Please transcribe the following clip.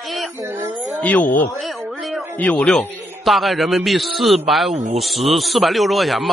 156，156，大概人民币450、460块钱吧。